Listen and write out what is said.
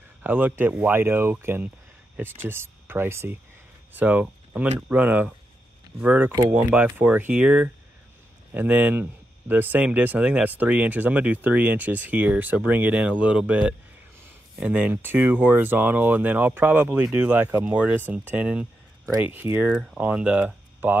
I looked at white oak and it's just pricey. So I'm gonna run a vertical 1x4 here, and then the same distance, I think that's 3 inches. I'm gonna do 3 inches here, so bring it in a little bit, and then 2 horizontal, and then I'll probably do like a mortise and tenon right here on the bottom.